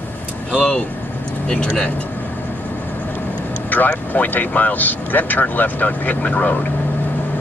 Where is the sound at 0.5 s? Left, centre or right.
Centre.